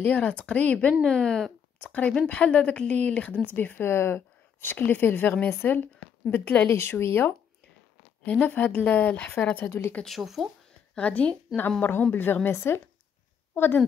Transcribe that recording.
راه تقريبا بحال هذاك اللي خدمت به في الشكل اللي فيه ال vermicelle، نبدل عليه شوية. هنا في هاد الحفيرات هادو اللي كتشوفوا غادي نعمرهم بال vermicelle وغادي.